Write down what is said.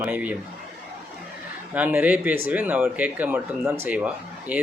மனைவியும். நான் நிறைய பேசுவேன், அவர் கேட்க மட்டும்தான் செய்வார்.